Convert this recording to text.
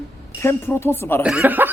캠 프로토스 말하는.